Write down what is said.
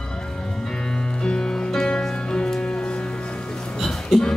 (no speech)